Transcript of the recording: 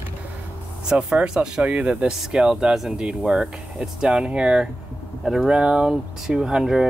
So first I'll show you that this scale does indeed work. It's down here at around 200.